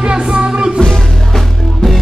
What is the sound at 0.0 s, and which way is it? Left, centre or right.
Music, right.